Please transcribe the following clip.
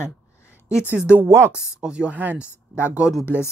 It is the works of your hands that God will bless.